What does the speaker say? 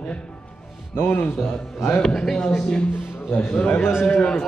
No one was. I have less than 300.